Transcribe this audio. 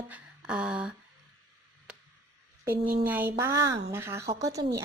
เป็นยังไงบ้างนะคะ เขาก็จะมี